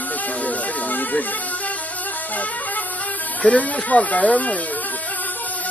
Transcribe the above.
Kırılmış balta, değil mi?